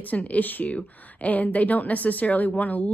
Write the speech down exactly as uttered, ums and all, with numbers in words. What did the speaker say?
It's an issue, and they don't necessarily want to